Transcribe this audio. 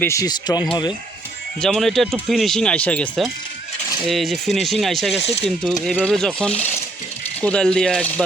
বেশি স্ট্রং হবে। যেমন এটা একটু ফিনিশিং আইসা গেছে, এই যে ফিনিশিং আইসা গেছে, কিন্তু এইভাবে যখন কোদাল দিয়ে একবার।